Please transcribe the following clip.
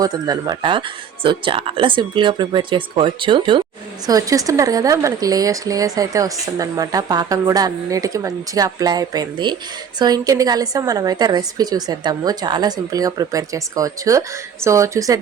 అనమాట. సో చాలా సింపుల్గా ప్రిపేర్ చేసుకోవచ్చు. సో చూస్తున్నారు కదా, మనకి లేయర్స్ లేయర్స్ అయితే వస్తుందన్నమాట. పాకం కూడా అన్నిటికీ మంచిగా అప్లై అయిపోయింది. సో ఇంకెందుకు ఆలస్యం, మనమైతే రెసిపీ చూసేద్దాము. చాలా సింపుల్గా ప్రిపేర్ చేసుకోవచ్చు. సో చూసేద్దాం.